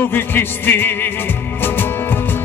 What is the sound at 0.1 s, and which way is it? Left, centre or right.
Music, left.